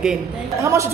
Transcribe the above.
Again. How much?